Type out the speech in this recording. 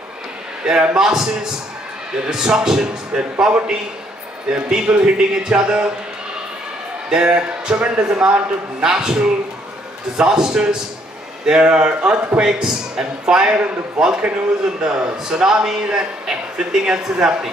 There are masses, there are destructions, there are poverty, there are people hitting each other, there are tremendous amount of natural disasters, there are earthquakes and fire and the volcanoes and the tsunamis and everything else is happening.